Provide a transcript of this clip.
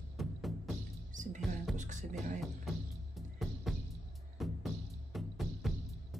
Собираем воск, собираем.